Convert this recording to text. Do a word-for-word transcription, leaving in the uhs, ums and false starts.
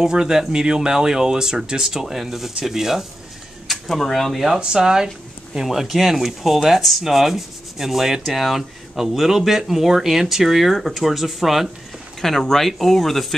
Over that medial malleolus or distal end of the tibia. Come around the outside, and again we pull that snug and lay it down a little bit more anterior or towards the front, kind of right over the